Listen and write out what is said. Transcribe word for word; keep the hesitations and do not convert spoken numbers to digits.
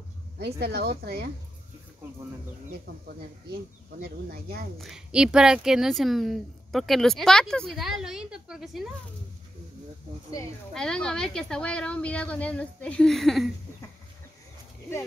Ahí está la otra ya. Hay que componerlo bien. Hay que componer bien, poner una ya. Y para que no se... Porque los patos. Eso Hay que cuidarlo, Inta, porque si no. Ahí van a ver que hasta voy a grabar un video con él, no sé.